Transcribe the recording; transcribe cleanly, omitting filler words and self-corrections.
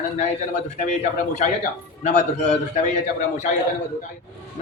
अनन्याय च नमः धृष्णवे च प्रमुषाय च नमः धृष्णवे च प्रमुषाय च नमः धूताय.